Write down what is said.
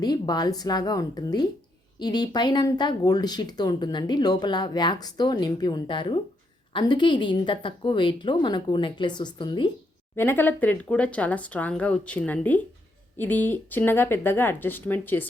Balls లాగా ఉంటుంది. ఇది పైనంతా గోల్డ్ షీట్తో ఉంటుందండి. లోపల వ్యాక్స్తో నింపి ఉంటారు. అందుకే ఇది ఇంత తక్కువ వెయిట్లో మనకు నెక్లెస్ వస్తుంది. వెనకల థ్రెడ్ కూడా చాలా స్ట్రాంగ్గా వచ్చిందండి. ఇది చిన్నగా పెద్దగా అడ్జస్ట్మెంట్ చేసి.